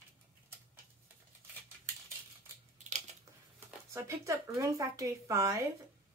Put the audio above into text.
So I picked up Rune Factory 5.